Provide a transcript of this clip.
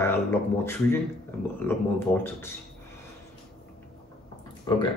A lot more tweaking and a lot more voltage. Okay.